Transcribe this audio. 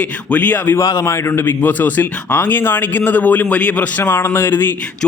വലിയ വിവാദമായിട്ടുണ്ട് big boss ഹൗസിൽ. ആംഗ്യം കാണിക്കുന്നത് പോലും വലിയ പ്രശ്നമാണെന്ന് കരുതി.